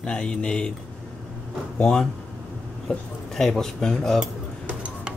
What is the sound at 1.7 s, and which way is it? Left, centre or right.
Speech, centre.